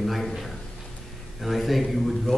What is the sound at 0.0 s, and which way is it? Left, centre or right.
A man's voice, centre.